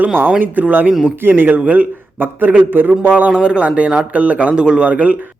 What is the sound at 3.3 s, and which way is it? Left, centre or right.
A man's voice, centre.